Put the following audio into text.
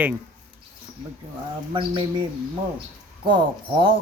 ง มันไม่มีเมื่อก็ขอ